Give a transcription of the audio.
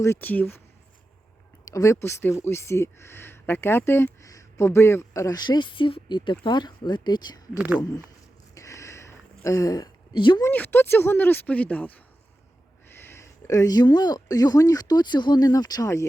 Полетів, випустив усі ракети, побив рашистів і тепер летить додому. Йому ніхто цього не розповідав. Його ніхто цього не навчає.